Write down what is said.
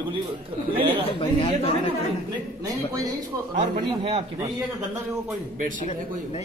नहीं, कोई नहीं इसको। और बनी है आपके पास? नहीं, ये अगर गंदा भी हो कोई नहीं। बेडशीट है कोई? नहीं।